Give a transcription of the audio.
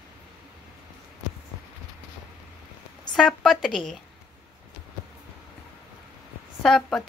सयपत्री।